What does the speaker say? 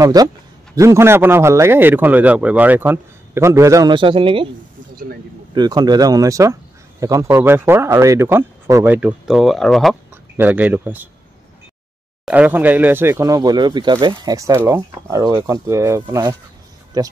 ভিতৰত যোনখনে আপোনাৰ ভাল লাগে, এই দুখন লৈ যাব পাৰিব। আৰু এইখন 2019ৰ আছিল নেকি? এইখন 2019ৰ, সেইখন 4x4 আৰু এই দুখন 4x2। তো আৰু আহক, বেলেগ গাড়ী দেখুৱাইছোঁ। আৰু এখন গাড়ী লৈ আছোঁ, এইখনো বলেৰো পিক আপে, এক্সট্ৰা লং। আৰু এইখন আপোনাৰ।